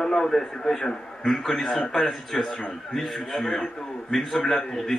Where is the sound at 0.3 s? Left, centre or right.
Centre.